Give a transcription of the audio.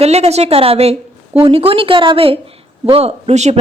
कसे करावे, कोणी कोणी करावे व ऋषी.